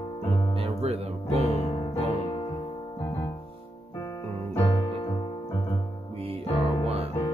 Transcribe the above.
And rhythm, boom, boom. We are one.